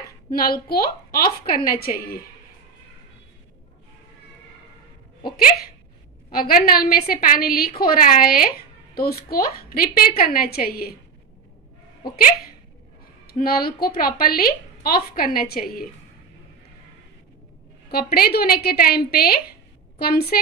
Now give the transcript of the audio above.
नल को ऑफ करना चाहिए। ओके, अगर नल में से पानी लीक हो रहा है तो उसको रिपेयर करना चाहिए। ओके, नल को प्रॉपरली ऑफ करना चाहिए। कपड़े धोने के टाइम पे कम से